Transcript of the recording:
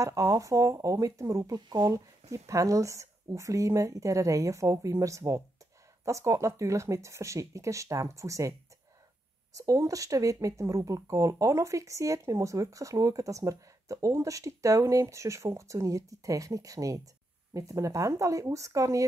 Anfangen, auch mit dem Rubbelcolle die Panels aufleimen in dieser Reihenfolge, wie man es will. Das geht natürlich mit verschiedenen Stempelsets. Das unterste wird mit dem Rubbelcolle auch noch fixiert. Man muss wirklich schauen, dass man den untersten Teil nimmt, sonst funktioniert die Technik nicht. Mit einem Bändeli ausgarniert.